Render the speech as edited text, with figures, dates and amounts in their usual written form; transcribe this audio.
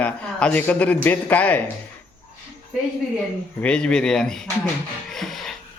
आज एकंदरीत बेत काय आहे? Veg biryani. Veg biryani.